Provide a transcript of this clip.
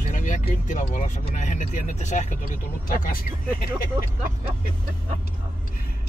Siellä vielä kynttilän valossa, kun eihän ne tiennyt, että sähköt oli tullut takaisin.